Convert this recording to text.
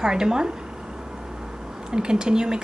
Cardamom and continue mixing.